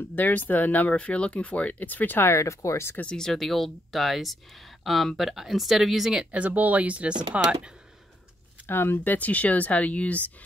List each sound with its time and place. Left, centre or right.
0.1 s speech: left
2.2 s speech: left
3.2 s speech: centre
6.3 s speech: right
8.6 s speech: left